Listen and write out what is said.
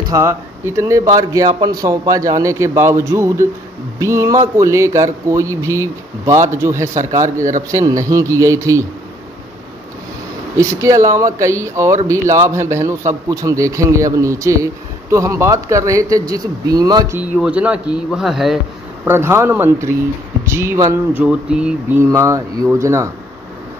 था। इतने बार ज्ञापन सौंपा जाने के बावजूद बीमा को लेकर कोई भी बात जो है सरकार की तरफ से नहीं की गई थी। इसके अलावा कई और भी लाभ हैं बहनों, सब कुछ हम देखेंगे अब नीचे। तो हम बात कर रहे थे जिस बीमा की योजना की, वह है प्रधानमंत्री जीवन ज्योति बीमा योजना।